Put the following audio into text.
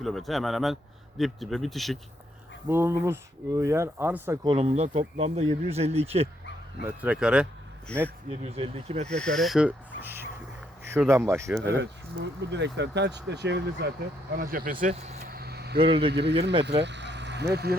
Kilometre hemen hemen dip dibe bitişik. Bulunduğumuz yer arsa konumunda toplamda 752 metrekare. Net 752 metrekare. Şuradan başlıyor. Evet, bu direkten tel çitle çevrili zaten ana cephesi. Görüldüğü gibi 20 metre. Net 20.